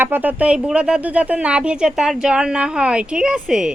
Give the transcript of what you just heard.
আপাতত এই বুড়ো দাদু যাতে না ভেজে তার জ্বর না হয়, ঠিক আছে?